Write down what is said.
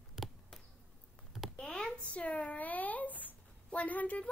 The answer is 101.